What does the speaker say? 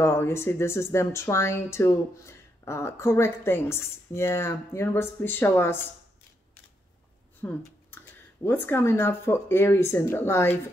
You see, this is them trying to correct things. Yeah, universe, please show us. What's coming up for Aries in the life?